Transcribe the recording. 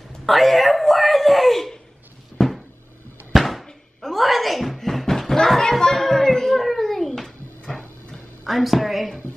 I am worthy! I'm worthy! I am worthy. I'm sorry.